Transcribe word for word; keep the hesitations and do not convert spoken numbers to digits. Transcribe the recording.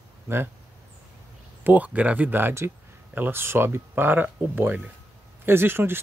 né? Por gravidade, ela sobe para o boiler. Existe um